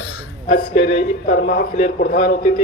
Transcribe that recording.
আজকের এই ইফতার মাহফিলের প্রধান অতিথি।